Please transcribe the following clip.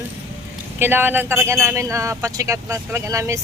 Kailangan lang talaga namin pa-check up lang talaga namin.